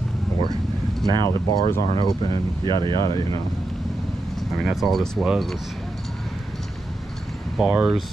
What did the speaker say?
Or now the bars aren't open, yada yada, you know. I mean, that's all this was bars.